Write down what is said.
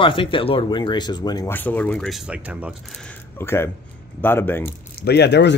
I think that Lord Windgrace is winning. Watch the Lord Windgrace is like $10. Okay, bada bing. But yeah, there was a